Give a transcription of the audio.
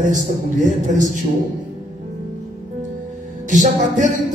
Esta mulher, para este homem, que já bateram em